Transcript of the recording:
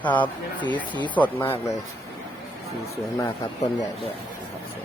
ครับสีสดมากเลย สีสวยมากครับต้นใหญ่ด้วยนะครับสวย